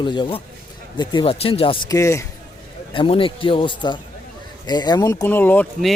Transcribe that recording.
চলে যাব। দেখতেই পাচ্ছেন যে আজকে এমন একটি অবস্থা, এমন কোনো লট নেই।